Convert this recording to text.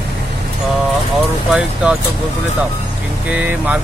और उपायुक्त अशोक गोरकुले साहब, इनके मार्ग।